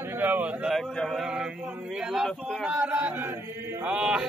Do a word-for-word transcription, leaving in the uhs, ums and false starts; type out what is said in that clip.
सोनारा घरी.